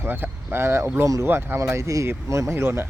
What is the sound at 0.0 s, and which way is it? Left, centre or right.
Speech, right.